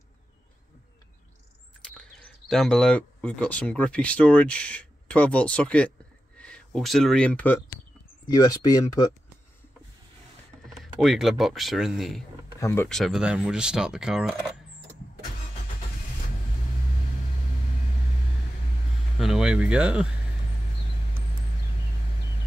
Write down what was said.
Down below we've got some grippy storage, 12 volt socket, auxiliary input, USB input. All your glove boxes are in the handbooks over there, and we'll just start the car up. And away we go.